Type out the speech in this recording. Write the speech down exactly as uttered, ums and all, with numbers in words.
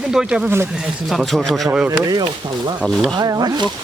কিন্তু ওই ট্যাপে ফেলাইতে চাইছিলাম। ওঠো ওঠো সবাই ওঠো। আল্লাহ।